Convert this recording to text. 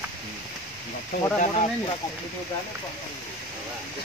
ଗଛ। ପୁରା କମ୍ପ୍ଲିଟ୍।